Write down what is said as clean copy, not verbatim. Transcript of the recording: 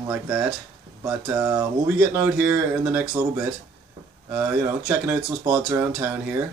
Like that. But we'll be getting out here in the next little bit. You know, checking out some spots around town here.